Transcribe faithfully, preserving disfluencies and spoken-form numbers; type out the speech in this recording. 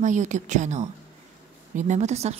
My YouTube channel. Remember to subscribe.